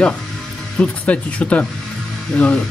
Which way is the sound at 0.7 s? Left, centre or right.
Centre.